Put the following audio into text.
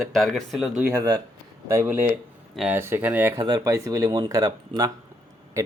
Target ছিল 2000, তাই বলে সেখানে 1000 পাইছি বলে মন খারাপ না।